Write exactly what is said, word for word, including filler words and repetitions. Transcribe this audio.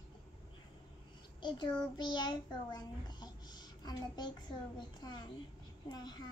It will be over one day, and the pigs will return. No.